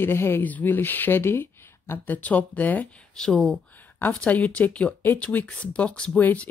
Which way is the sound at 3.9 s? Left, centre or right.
Centre.